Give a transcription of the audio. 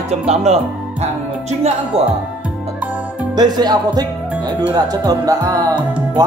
2.8N, hàng chính hãng của TC Acoustic. Đấy, đưa ra chất âm đã quá.